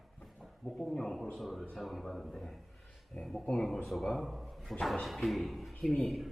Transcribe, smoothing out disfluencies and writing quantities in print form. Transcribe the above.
목공용 홀소를 사용해 봤는데, 목공용 홀소가 보시다시피 힘이